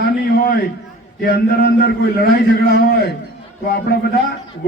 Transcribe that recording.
નાની હોય કે અંદર અંદર કોઈ લડાઈ ઝઘડા હોય તો આપણા બધા.